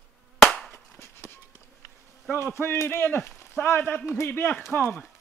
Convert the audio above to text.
Do veur Irene sei, dat se hier wegkomme.